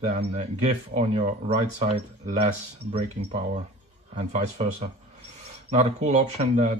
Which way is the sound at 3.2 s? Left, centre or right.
Right.